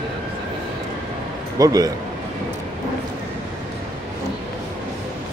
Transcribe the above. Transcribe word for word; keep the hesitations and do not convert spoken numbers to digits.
Molt bé.